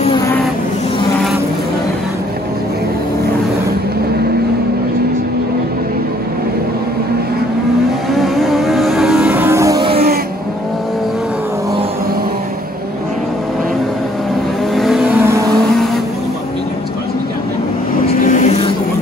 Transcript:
Williams closing the gap then.